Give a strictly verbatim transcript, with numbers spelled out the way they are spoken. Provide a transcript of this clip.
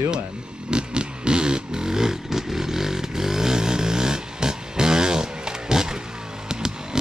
Doing?